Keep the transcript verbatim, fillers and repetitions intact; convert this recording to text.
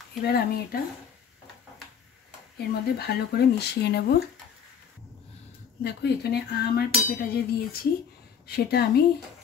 এবার আমি এটা এর মধ্যে ভালো করে মিশিয়ে নেব। দেখো, এখানে আম আর পেঁপেটা যে দিয়েছি সেটা আমি।